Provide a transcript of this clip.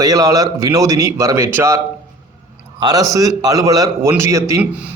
செயலாளர் வினோதினி வரவேற்றார். அரசு அலுவலர் ஒன்றியத்தின்